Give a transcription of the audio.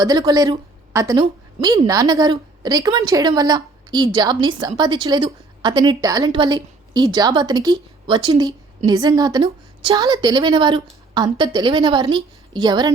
వదులుకోలేరు. అతను మీ నాన్నగారు రికమెండ్ చేయడం వల్ల ఈ జాబ్ని సంపాదించలేదు. అతని టాలెంట్ వల్లే ఈ జాబ్ అతనికి వచ్చింది. నిజంగా అతను చాలా తెలివైనవారు. అంత తెలివైన వారిని ఎవరన్నా.